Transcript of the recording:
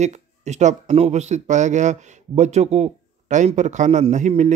एक स्टाफ अनुपस्थित पाया गया। बच्चों को टाइम पर खाना नहीं मिलने।